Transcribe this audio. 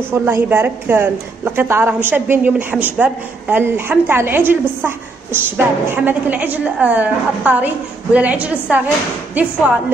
شوفوا الله يبارك القطعة راهم شابين اليوم، اللحم شباب، اللحم تاع العجل بصح الشباب، اللحم هذاك العجل الطري ولا العجل الصغير des fois.